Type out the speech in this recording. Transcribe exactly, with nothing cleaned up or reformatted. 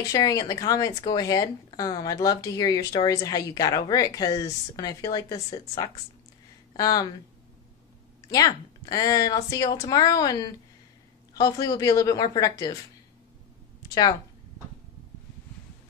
Sharing it in the comments, go ahead. Um, I'd love to hear your stories of how you got over it, 'cause when I feel like this, it sucks. Um, yeah, and I'll see you all tomorrow, and hopefully we'll be a little bit more productive. Ciao.